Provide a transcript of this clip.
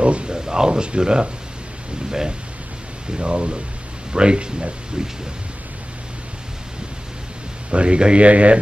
All of us stood up in the band, did all the breaks and that free stuff. But he had.